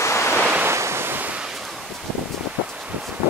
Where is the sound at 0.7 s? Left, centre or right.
Right.